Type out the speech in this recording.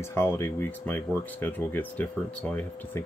These holiday weeks, my work schedule gets different, so I have to think.